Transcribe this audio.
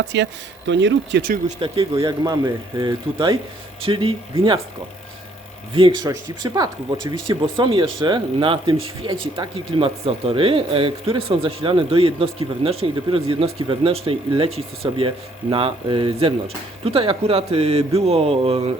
To nie róbcie czegoś takiego, jak mamy tutaj, czyli gniazdko. W większości przypadków oczywiście, bo są jeszcze na tym świecie takie klimatyzatory, które są zasilane do jednostki wewnętrznej i dopiero z jednostki wewnętrznej leci to sobie na zewnątrz. Tutaj akurat było